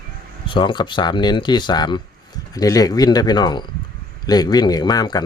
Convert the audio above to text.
2กับ3เน้นที่3อันนี้เลขวิ่นได้อพี่น้อง เลขวิ่นเอกมามกัน